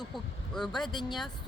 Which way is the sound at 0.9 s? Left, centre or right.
Centre.